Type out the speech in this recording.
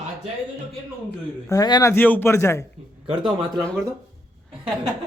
હાથ જાય તો જો કેટલો ઊંચો રહ્યો. હા, એનાથી એ ઉપર જાય. કરતો માથું લાંબો કરતો.